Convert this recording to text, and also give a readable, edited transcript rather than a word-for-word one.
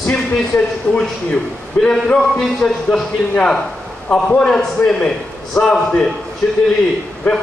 7 тисяч учнів, біля 3 тисяч дошкільнят, а поряд з ними завжди вчителі.